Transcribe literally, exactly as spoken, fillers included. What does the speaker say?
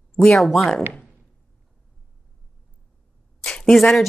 We are one. These energies